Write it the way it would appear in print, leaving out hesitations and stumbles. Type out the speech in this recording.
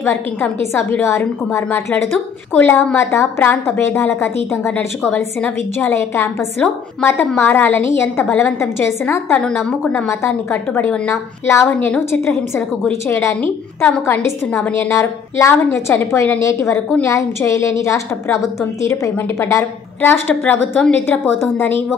Working committee సభ్యుడు అరుణ్ కుమార్ మాట్లాడుతూ కుల, మత, ప్రాంత భేదాలకు అతీతంగా నడుచుకోవలసిన విద్యాలయ క్యాంపస్లో మతం మారాలని ఎంత బలవంతం చేసినా తను నమ్ముకున్న మతాన్ని కట్టుబడి ఉన్న లావణ్యను చిత్రహింసలకు గురి చేయడాన్ని తాము ఖండిస్తున్నామని అన్నారు. లావణ్య చనిపోయిన నేటి వరకు న్యాయం చేయలేని రాష్ట్ర ప్రభుత్వం తీరుపై మండిపడ్డారు. రాష్ట్ర ప్రభుత్వం నిద్రపోతోందని,